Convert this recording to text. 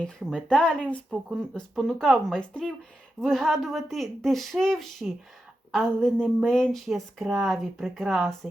Металів спонукав майстрів вигадувати дешевші, але не менш яскраві прикраси.